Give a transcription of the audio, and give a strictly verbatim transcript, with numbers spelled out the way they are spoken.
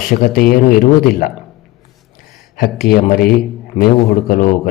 ಅವಶ್ಯಕತೆಯೇನೂ ಇರುವುದಿಲ್ಲ. ಹಕ್ಕಿಯ ಮರಿ ಮೇವು ಹುಡುಕಲು.